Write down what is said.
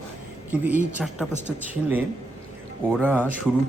কিন্তু এই চারটা পাঁচটা ছেলে ওরা শুরু।